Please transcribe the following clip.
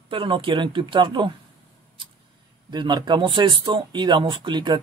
Pero no quiero encriptarlo. Desmarcamos esto y damos clic.